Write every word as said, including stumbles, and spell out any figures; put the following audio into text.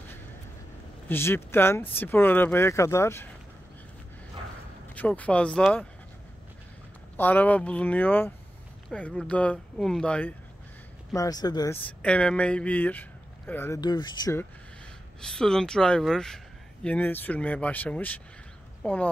Jeep'ten spor arabaya kadar çok fazla araba bulunuyor. Evet, burada Hyundai, Mercedes, M M A bir, herhalde dövüşçü, Student Driver yeni sürmeye başlamış. on altı.